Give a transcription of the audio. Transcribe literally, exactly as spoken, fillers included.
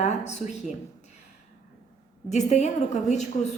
Сухі. Дістаємо рукавичку з